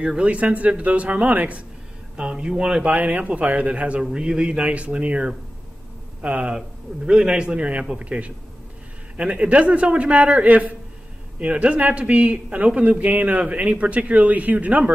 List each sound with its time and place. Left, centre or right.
0.0 s a man's voice: right
2.1 s a man's voice: right
2.9 s a man's voice: right
7.1 s a man's voice: centre